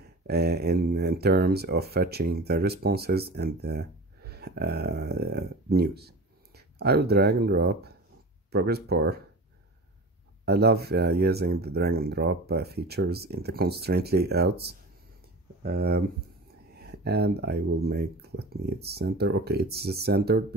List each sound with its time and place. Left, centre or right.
0.3 s speech: right
10.4 s speech: right